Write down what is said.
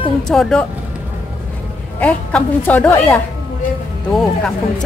Kampung Codo. Kampung Codo ya? Tuh, Kampung.